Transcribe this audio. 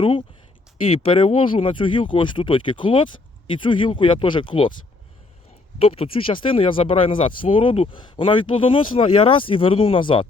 Беру і перевожу на цю гілку ось тут клоц, і цю гілку я теж клоц. Тобто цю частину я забираю назад. Свого роду вона відплодоносила, я раз і вернув назад.